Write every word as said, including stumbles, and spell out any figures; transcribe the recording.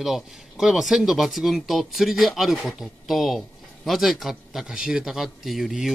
ど、これは鮮度抜群と釣りであることと、なぜ買ったか仕入れたかっていう理由。